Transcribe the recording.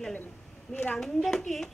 మీరందరికీ.